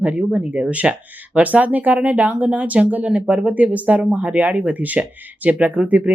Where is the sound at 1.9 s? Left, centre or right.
Right.